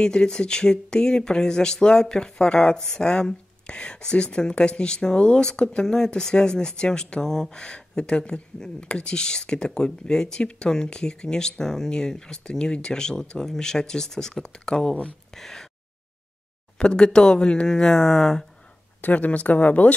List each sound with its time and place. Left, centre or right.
0.0 s speech: centre
16.7 s speech: centre
18.9 s speech: left